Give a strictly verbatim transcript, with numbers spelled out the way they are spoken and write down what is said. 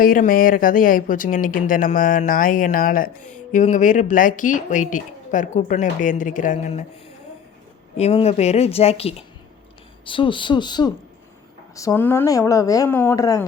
பயிரை மேயிற கதை ஆகிப்போச்சுங்க இன்றைக்கி இந்த நம்ம நாயினால். இவங்க பேர் பிளாக்கி ஒயிட்டி. பார் கூப்பிட்டோன்னே எப்படி எழுந்திரிக்கிறாங்கன்னு. இவங்க பேர் ஜாக்கி. சு சு சு சொன்னோன்னே எவ்வளோ வேகமாக ஓடுறாங்க.